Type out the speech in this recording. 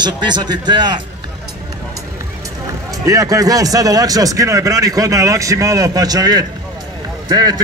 Otpisati Tea. Iako je golf sad olakšao, skinuo je branik, odmah je lakši malo, pa ćemo vidjeti. 9.